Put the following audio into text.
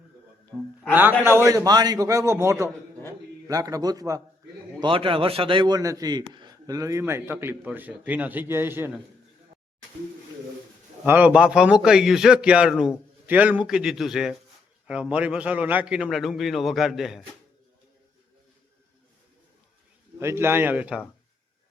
લાકડા હોય તો માણી કેવો મોટો લાકડા ગોતવા. પણ વરસાદ આવ્યો નથી એટલે એમાંય તકલીફ પડશે, ભીના થઈ ગયા છે ને. હાલો, બાફા મુકાઈ ગયું છે ક્યારનું, તેલ મૂકી દીધું છે અને મરી મસાલો નાખીને હમણાં ડુંગળીનો વઘાર દે. એટલે અહીંયા બેઠા.